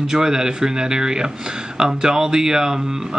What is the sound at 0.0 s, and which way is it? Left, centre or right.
A man's voice, centre.